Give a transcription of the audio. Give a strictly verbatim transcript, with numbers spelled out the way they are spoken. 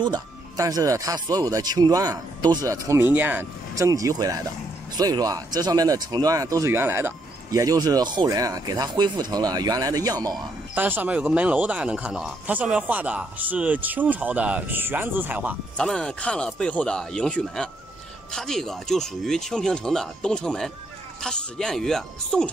的，但是它所有的青砖啊都是从民间征集回来的，所以说啊，这上面的城砖都是原来的，也就是后人啊给它恢复成了原来的样貌啊。但是上面有个门楼，大家能看到啊，它上面画的是清朝的玄子彩画。咱们看了背后的迎旭门啊，它这个就属于清平城的东城门，它始建于宋朝。